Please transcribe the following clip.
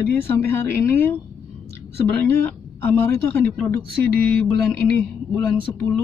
Jadi sampai hari ini sebenarnya Amara itu akan diproduksi di bulan ini, bulan 10.